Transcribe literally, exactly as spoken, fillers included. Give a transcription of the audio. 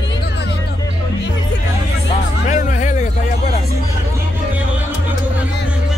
Va, pero no es él el que está allá afuera.